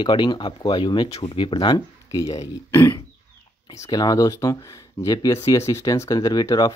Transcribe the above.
According आपको आयु में छूट भी प्रदान की जाएगी। इसके अलावा दोस्तों JPSC assistant conservator of